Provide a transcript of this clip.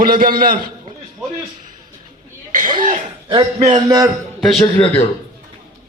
Kabul edenler, etmeyenler teşekkür ediyorum.